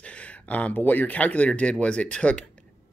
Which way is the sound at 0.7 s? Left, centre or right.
Left.